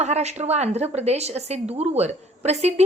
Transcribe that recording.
महाराष्ट्र व आंध्र प्रदेश असे दूरवर प्रसिद्धी.